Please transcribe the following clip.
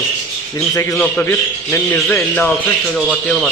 28.1, nemimiz de 56. Şöyle odaklayalım.